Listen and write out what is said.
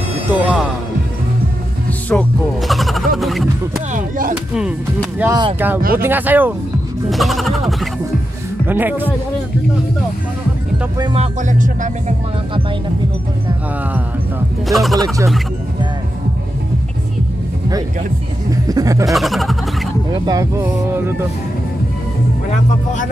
Ito ang Soko. Yan. Yan. Buti nga sa'yo. Next. Dito. Ito po yung mga collection namin ng mga kamay na pinutol namin. Ah, ito. Ito yung collection. Yan. Hey. God. Nakatako, ano to? Wala pa po ano.